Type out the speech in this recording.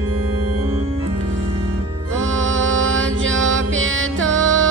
Voglio pietà.